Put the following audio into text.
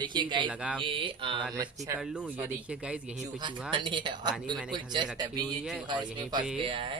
देखिए तो लगा ये थोड़ा रेस्ट ही कर लूँ। ये देखिए गाइस, यहीं पे चूहा है और मैंने घर में रखी हुई है और यहीं पे।